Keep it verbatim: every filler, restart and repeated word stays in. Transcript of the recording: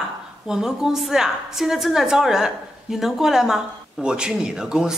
我们公司呀，现在正在招人，你能过来吗？我去你的公司。